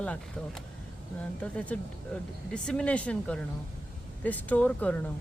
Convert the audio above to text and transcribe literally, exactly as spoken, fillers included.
लागतं. नंतर त्याचं डिसिमिनेशन करणं, ते स्टोअर करणं.